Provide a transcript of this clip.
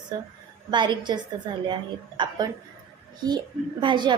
बारीक जास्त झाले आहेत. आपण ही भाजी.